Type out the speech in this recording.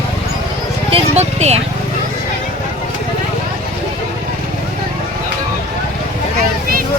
तेच बघते.